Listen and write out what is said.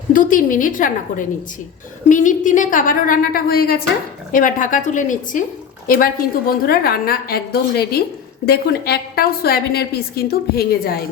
2-3 minute রান্না করে নিচ্ছি। মিনিট তিনেক আবারও রান্নাটা হয়ে গেছে। এবার ঢাকা তুলে নিচ্ছি। এবার কিন্তু বন্ধুরা রান্না একদম রেডি। দেখুন একটাও সয়াবিনের পিস কিন্তু ভেঙে যায়নি।